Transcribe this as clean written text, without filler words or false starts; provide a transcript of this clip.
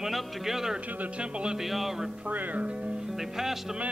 Went up together to the temple at the hour of prayer. They passed a man.